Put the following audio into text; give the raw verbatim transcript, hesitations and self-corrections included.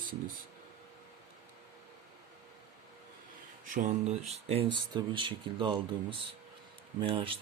Şu anda en stabil şekilde aldığımız M H.